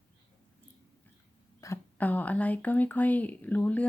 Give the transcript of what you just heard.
ตัดต่ออะไรก็ไม่ค่อยรู้เรื่อง